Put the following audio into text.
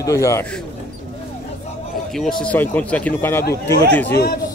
Dois riachos. Aqui você só encontra isso aqui no canal do Tinga Tiziu.